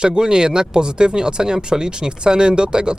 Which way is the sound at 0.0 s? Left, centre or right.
Centre.